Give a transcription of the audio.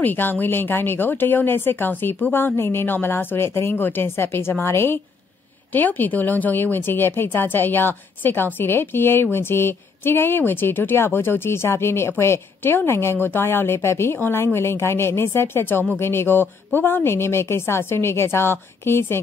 ကငွေလိမ်ဂိုင်းတွေကိုတရုတ်နဲ့စစ်ကောင်စီပူးပေါင်းနှိမ်နင်းတော့မလားဆိုတဲ့သတင်းကိုတင်ဆက်ပေးကြပါမယ်။တရုတ်ပြည်သူ့လုံခြုံရေးဝန်ကြီးရဲ့ဖိတ်ကြားချက်အရစစ်ကောင်စီရဲ့ပြည်ရေးဝန်ကြီးပြည်ထောင်ရေးဝန်ကြီးဒုတိယဗိုလ်ချုပ်ကြီးရာပြည့်နေအဖွဲ့တရုတ်နိုင်ငံကိုတွားရောက်လည်ပတ်ပြီးအွန်လိုင်းငွေလိမ်ဂိုင်းနဲ့နယ်စပ်ဖြတ်ကျော်မှုခင်းတွေကိုပူးပေါင်းနှိမ်နင်းမဲ့ကိစ္စဆွေးနွေးခဲ့ကြောင်းခရီးစဉ်